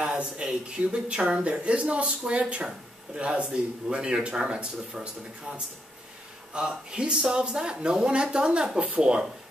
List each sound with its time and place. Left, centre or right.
0.0 s speech: right
5.0 s speech: centre
6.5 s speech: right